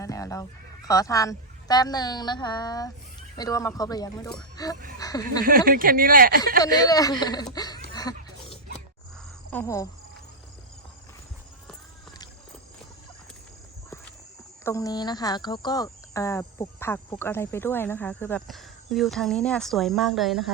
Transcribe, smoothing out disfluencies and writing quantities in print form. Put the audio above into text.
เดี๋ยวเราขอทานแป๊บหนึ่งนะคะ ไม่รู้ว่ามาครบหรือยังไม่รู้ แค่นี้แหละ แค่นี้เลย โอ้โห ตรงนี้นะคะเขาก็ปลูกผักปลูกอะไรไปด้วยนะคะ คือแบบวิวทางนี้เนี่ยสวยมากเลยนะคะ